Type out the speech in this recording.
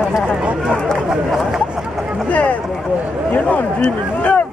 Never, bro. You know I'm dreaming. Never.